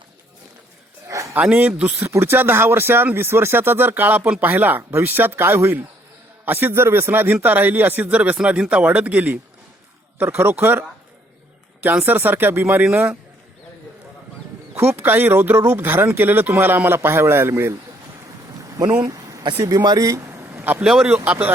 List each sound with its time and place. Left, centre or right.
1.0 s a sound: right
1.4 s speech: centre
2.0 s speech: right
12.0 s speech: right
14.8 s speech: right
19.0 s a sound: right
19.4 s speech: right
19.6 s speech: right
20.8 s speech: centre